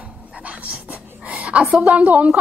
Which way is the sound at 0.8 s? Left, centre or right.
Right.